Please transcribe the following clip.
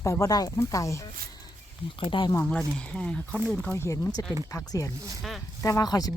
ไปบ่ได้มันไกล ค่อยได้มองแล้วนี่คนอื่นเขาเห็นมันจะเป็นผักเสียน แต่ว่าข่อยสิ